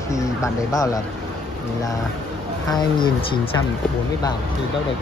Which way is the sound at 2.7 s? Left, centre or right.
Centre.